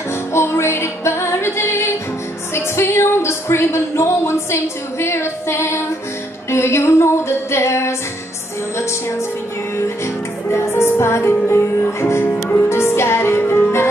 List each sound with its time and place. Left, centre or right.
0.3 s music: left
2.5 s speech: left
6.5 s female singing: left
10.5 s music: left